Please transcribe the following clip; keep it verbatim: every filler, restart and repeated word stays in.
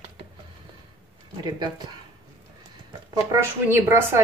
Ребят, попрошу не бросать.